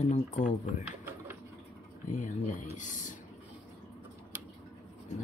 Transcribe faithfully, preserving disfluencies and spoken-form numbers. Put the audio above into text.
Ng cover. Ayan guys.